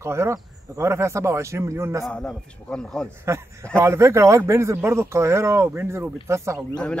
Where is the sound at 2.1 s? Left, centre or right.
Centre.